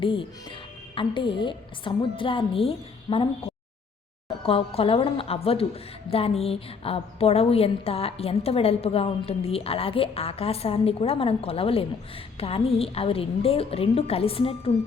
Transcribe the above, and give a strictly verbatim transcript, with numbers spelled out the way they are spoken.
అంటే సముద్రాన్ని మనం కొలవడం అవ్వదు. దాని పొడవు ఎంత, ఎంత వెడల్పుగా ఉంటుంది. అలాగే ఆకాశాన్ని కూడా మనం కొలవలేము. కానీ అవి రెండే రెండు కలిసినట్టు.